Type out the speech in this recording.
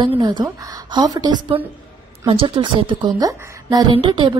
வதங்கினதும் 1/2 டீஸ்பூன் மஞ்சள் தூள் சேர்த்துக்கோங்க. நான் 2 டேபிள்